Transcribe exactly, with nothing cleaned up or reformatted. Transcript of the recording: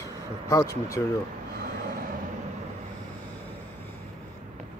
of pouch material.